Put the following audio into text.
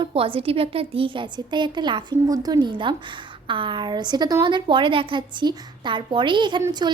Positive একটা দিক আছে, তাই একটা লাফিং বুদ্ধ নিলাম। আর সেটা তোমাদের পরে দেখাচ্ছি। তারপরেই এখানে চলে।